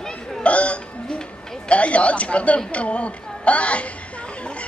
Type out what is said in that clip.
Ya.